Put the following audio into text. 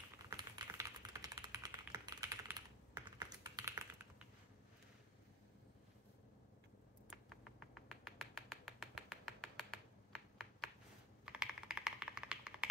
(no speech)